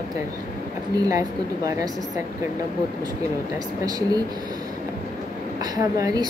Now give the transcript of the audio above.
कर अपनी लाइफ को दोबारा से सेट करना बहुत मुश्किल होता है। स्पेशली हमारी।